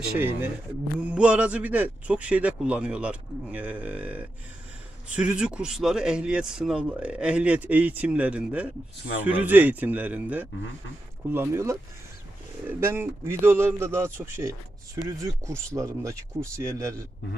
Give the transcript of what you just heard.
Şeyini bu aracı bir de çok şeyde kullanıyorlar. Sürücü kursları, ehliyet sınav, ehliyet eğitimlerinde, Sınavlarda. Sürücü eğitimlerinde kullanıyorlar. Ben videolarımda daha çok şey sürücü kurslarındaki kursiyerler.